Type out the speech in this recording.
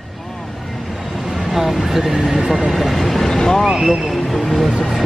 I'm sitting in front of the logo of the university.